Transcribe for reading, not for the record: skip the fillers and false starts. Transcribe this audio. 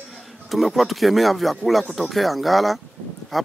Tumekuwa tukiemea vyakula kutokea Ngara.